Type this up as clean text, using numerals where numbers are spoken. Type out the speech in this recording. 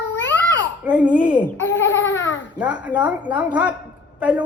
ไม่มี น้องท็อตไปโรง